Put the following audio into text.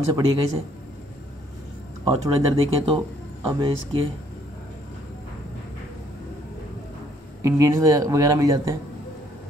से पढ़िएगा इसे। और थोड़ा इधर देखें तो हमें इसके इंग्रेडिएंट्स वगैरह मिल जाते हैं।